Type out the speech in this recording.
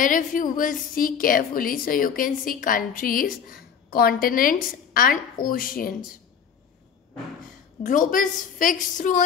If you will see carefully, so you can see countries, continents and oceans. Globe is fixed through a